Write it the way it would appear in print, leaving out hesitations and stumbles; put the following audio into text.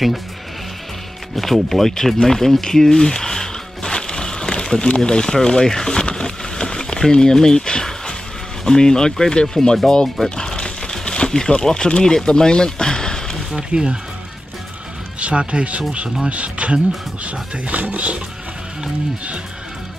It's all bloated, no thank you. But yeah, they throw away plenty of meat. I mean, I grabbed that for my dog, but he's got lots of meat at the moment. We've got here satay sauce, a nice tin of satay sauce. Nice.